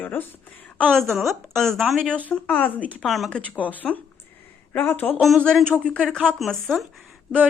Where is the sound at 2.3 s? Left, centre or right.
Left.